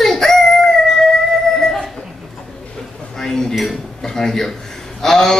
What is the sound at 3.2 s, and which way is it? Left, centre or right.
Dishes, centre.